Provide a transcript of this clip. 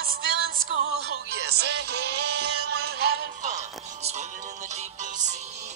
Still in school, oh yes, hey, we're having fun, swimming in the deep blue sea.